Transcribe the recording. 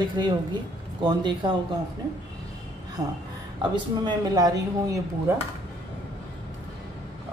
दिख रही होगी, कौन देखा होगा आपने। हाँ, अब इसमें मैं मिला रही हूँ ये बूरा।